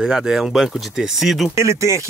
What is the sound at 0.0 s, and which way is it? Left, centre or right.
Speech, centre.